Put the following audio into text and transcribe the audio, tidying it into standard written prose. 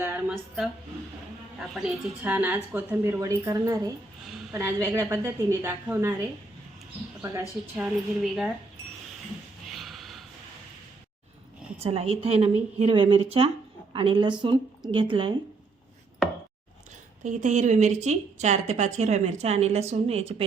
मस्त. आपण याची छान आज कोथिंबीर वडी करणार आहे, पण आज वेगळ्या पद्धतीने दाखवणार आहे. बघा, अशी छान हिरवीगार. चला, इथे ना मी हिरव्या मिरच्या आणि लसूण घेतला आहे. तर इथे हिरवी मिरची 4 ते 5 हिरव्या मिरच्या आणि लसूण याची.